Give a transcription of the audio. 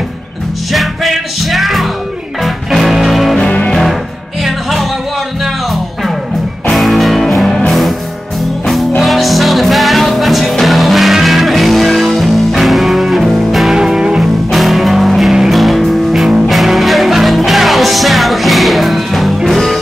Jump and shout. And all I want to know what it's all about, but you know I'm here. Everybody knows I'm here.